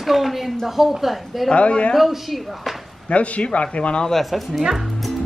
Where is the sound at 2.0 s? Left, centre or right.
Centre.